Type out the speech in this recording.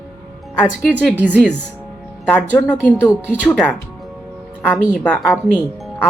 আজকে যে ডিজিজ, তার জন্য কিন্তু কিছুটা আমি বা আপনি।